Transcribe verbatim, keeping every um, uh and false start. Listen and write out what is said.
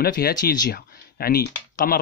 هنا في هذه الجهة، يعني قمر.